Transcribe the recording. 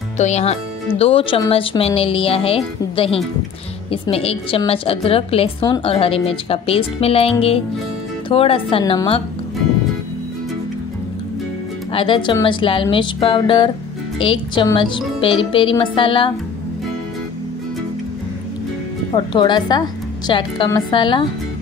तो यहाँ 2 चम्मच मैंने लिया है दही। इसमें 1 चम्मच अदरक, लहसुन और हरी मिर्च का पेस्ट मिलाएंगे, थोड़ा सा नमक, आधा चम्मच लाल मिर्च पाउडर, 1 चम्मच पेरी पेरी मसाला और थोड़ा सा चाट का मसाला।